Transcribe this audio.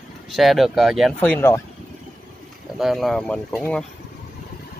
Xe được dán phin rồi, nên là mình cũng.